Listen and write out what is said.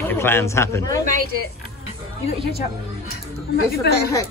Your plans happen. We made it. You got your ketchup.